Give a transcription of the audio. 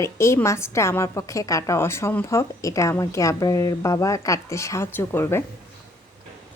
এই মাছটা আমার পক্ষে কাটা অসম্ভব, এটা আমাকে আবরারের বাবা কাটতে সাহায্য করবে।